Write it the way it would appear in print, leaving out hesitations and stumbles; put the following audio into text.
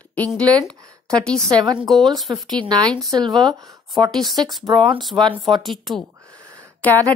England 37 golds, 59 silver, 46 bronze, 142. Canada.